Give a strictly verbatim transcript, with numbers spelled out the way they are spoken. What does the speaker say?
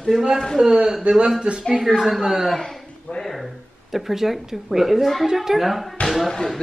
They left the they left the speakers in the Where? The projector. Wait, is there a projector? No, they left it.